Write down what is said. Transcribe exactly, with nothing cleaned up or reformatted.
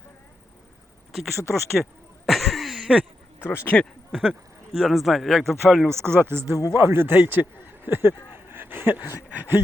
Тільки що трошки, трошки, я не знаю, як то правильно сказати, здивував людей чи.